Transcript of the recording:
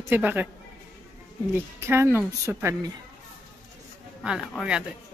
Barré. Il est canon ce palmier. Voilà, regardez.